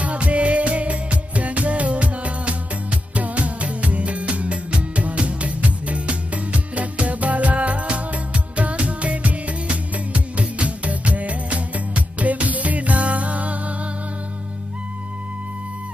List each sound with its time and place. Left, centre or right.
0.0 s music: right